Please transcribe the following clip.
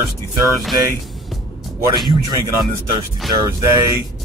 Thirsty Thursday. What are you drinking on this Thirsty Thursday?